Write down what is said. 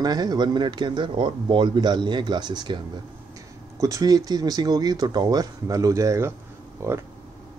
है 1 मिनट के अंदर और बॉल भी डालनी है ग्लासेस के अंदर। कुछ भी एक चीज़ मिसिंग होगी तो टॉवर नल हो जाएगा और।